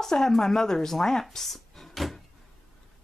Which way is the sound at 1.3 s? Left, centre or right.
Centre.